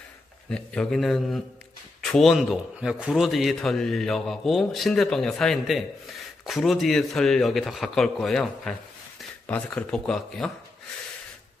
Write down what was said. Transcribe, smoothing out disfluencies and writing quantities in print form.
네, 여기는 조원동, 구로디지털역하고 신대방역 사이인데 구로디지털역이 더 가까울 거예요. 마스크를 벗고 갈게요.